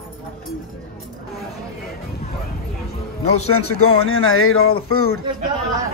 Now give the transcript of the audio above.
No sense of going in, I ate all the food.